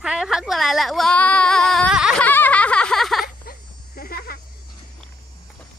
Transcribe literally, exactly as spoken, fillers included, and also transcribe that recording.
它爬过来了，哇！